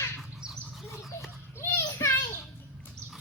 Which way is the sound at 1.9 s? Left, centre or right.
Left.